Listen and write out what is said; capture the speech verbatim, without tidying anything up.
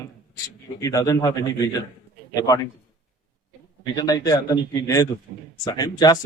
He doesn't have any vision according vision అయితే అతనికి లేదు. సహాయం చేస్తున్నారు.